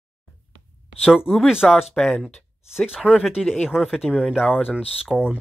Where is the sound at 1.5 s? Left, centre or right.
Centre.